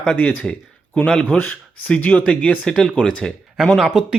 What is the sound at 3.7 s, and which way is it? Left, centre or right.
Speech, centre.